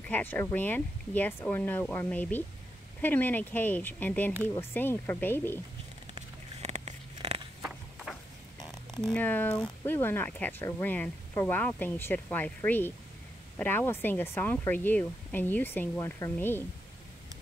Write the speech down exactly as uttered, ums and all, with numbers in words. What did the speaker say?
Catch a wren? Yes or no or maybe. Put him in a cage, and then he will sing for baby. No, we will not catch a wren, for wild things should fly free. But I will sing a song for you, and you sing one for me.